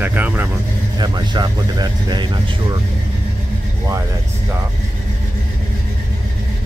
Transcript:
Tachometer, I'm gonna have my shop look at that today. Not sure why that stopped.